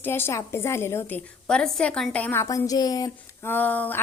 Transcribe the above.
असे आप्पे झालेले होते. परत सेकंड टाईम आपण जे.